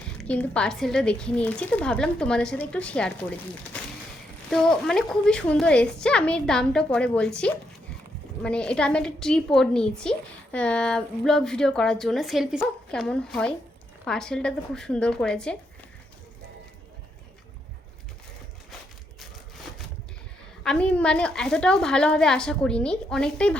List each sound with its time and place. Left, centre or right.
0.2 s speech: centre
20.7 s speech: centre